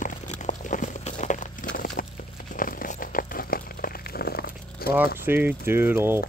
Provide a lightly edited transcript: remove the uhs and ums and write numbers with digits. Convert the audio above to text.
Foxy Doodle.